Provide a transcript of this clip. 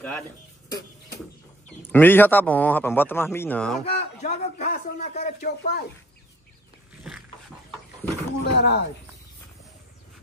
Milho já tá bom, rapaz. Não bota mais milho não. Joga ração na cara do teu pai. Fuleiragem.